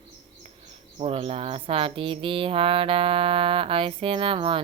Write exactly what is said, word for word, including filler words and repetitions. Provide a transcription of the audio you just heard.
पुरलासाठी दिहाडा ऐसे न.